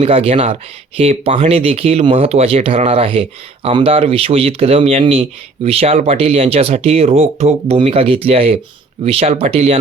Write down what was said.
भूमिका घेणार हे पाहणे देखील महत्त्वाचे ठरणार आहे. आमदार विश्वजित कदम यांनी विशाल पाटील यांच्यासाठी रोखठोक भूमिका घेतली आहे. विशाल पाटील यांना.